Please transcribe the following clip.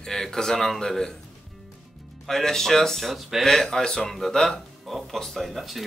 Kazananları paylaşacağız ve ay sonunda da o postayla.